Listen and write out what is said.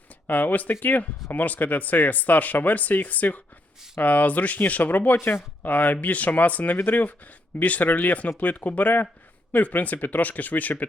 Ось такі, можна сказати, це старша версія їх всіх. Зручніша в роботі, більша маса на відрив, більш рельєфну плитку бере, ну і в принципі трошки швидше.